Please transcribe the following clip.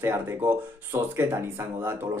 Astearteko zozketan izango da.